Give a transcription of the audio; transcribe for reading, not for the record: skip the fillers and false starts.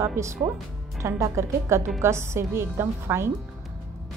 आप इसको ठंडा करके कद्दूकस से भी एकदम फाइन।